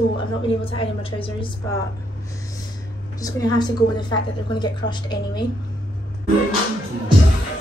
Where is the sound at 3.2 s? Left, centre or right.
Centre.